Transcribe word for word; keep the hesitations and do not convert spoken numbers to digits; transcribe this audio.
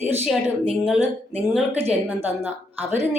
തീർച്ചയായിട്ടും നിങ്ങൾ നിങ്ങൾക്ക് ജന്മം തന്ന അവർ.